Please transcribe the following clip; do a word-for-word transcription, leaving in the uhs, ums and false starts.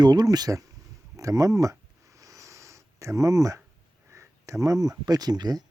Olur mu sen? Tamam mı? Tamam mı? Tamam mı? Bakayım bir.